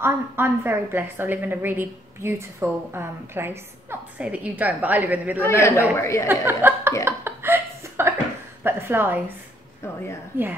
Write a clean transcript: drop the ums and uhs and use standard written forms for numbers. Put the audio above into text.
I'm very blessed. I live in a really beautiful place. Not to say that you don't, but I live in the middle of nowhere. Yeah, nowhere. Yeah. So, but the flies. Oh, yeah. Yeah.